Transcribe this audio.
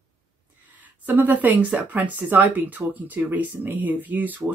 Some of the things that apprentices I've been talking to recently who've used